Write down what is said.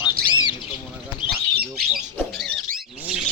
পাখি তো মনে করেন পাখিরও কষ্ট দেওয়া।